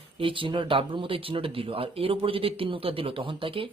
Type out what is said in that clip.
এই চিহ্নটা ডাব্লুর মতো এই চিহ্নটা দিল, আর এর উপরে যদি তিন নোক্তা দিল তখন তাকে